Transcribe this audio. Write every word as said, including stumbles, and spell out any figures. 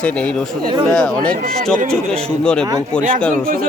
এই রসুনগুলো অনেক চকচকে সুন্দর এবং পরিষ্কার রসুন।